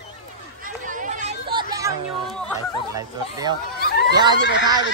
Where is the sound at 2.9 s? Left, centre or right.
Centre.